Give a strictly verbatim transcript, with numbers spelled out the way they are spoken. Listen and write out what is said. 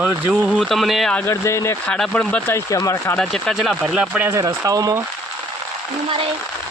જેવું હું તમને આગળ જઈને ખાડા પણ બતાવીશ કે અમારા ખાડા કેટલા કેટલા ભરેલા પડ્યા છે રસ્તાઓમાં. અમારે.